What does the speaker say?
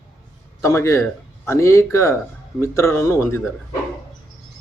ತಮಗೆ ಅನೇಕ ಮಿತ್ರರನ್ನು ಹೊಂದಿದ್ದಾರೆ.